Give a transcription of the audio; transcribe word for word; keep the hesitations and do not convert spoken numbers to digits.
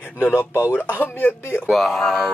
Non ho paura. Oh mio Dio. Wow.